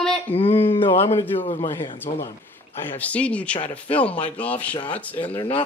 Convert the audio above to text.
It? No, I'm going to do it with my hands. Hold on. I have seen you try to film my golf shots, and they're not